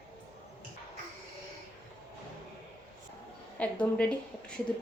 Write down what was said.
একদম রেডি। একটু সিঁদুর।